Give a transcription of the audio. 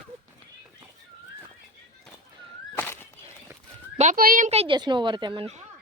બાપુ એમ કહી દે સ્નો વર્તે મને.